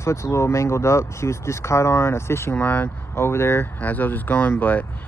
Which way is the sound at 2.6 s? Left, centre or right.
Left.